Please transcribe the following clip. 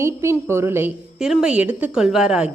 மீட்பின் பொருளை திரும்ப எடுத்துக் கொள்வாராகில்.